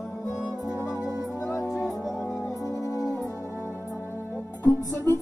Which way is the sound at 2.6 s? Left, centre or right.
Left.